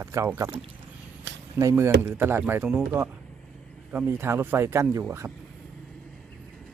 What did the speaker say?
เก่ากับ ในเมืองหรือตลาดใหม่ตรงนู้น ก็มีทางรถไฟกั้นอยู่อะครับ